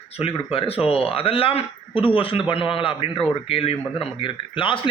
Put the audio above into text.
சொல்லிக் கொடுப்பாரு. ஸோ அதெல்லாம் புது ஹோஸ்ட் வந்து பண்ணுவாங்களா அப்படின்ற ஒரு கேள்வியும் வந்து நமக்கு இருக்குது. லாஸ்ட்ல.